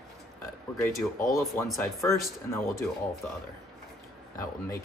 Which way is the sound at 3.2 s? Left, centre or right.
Centre.